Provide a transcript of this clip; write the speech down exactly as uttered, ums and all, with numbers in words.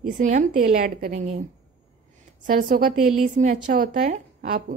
इसमें हम तेल ऐड करेंगे। सरसों का तेल ही इसमें अच्छा होता है, आप।